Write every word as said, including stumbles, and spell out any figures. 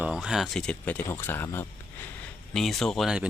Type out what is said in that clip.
อง ห้า สี่ เจ็ด แปด เจ็ด หก สาม ครับ นี่โซ่ก็น่าจะเป็น